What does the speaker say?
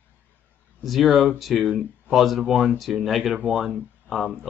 0 to positive 1 to negative 1.